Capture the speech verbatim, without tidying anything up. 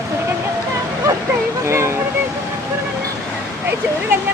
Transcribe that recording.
ഒരു കല്യാണം. ദൈവമേ, ഒരു കല്യാണം. ഒരു കല്യാണം.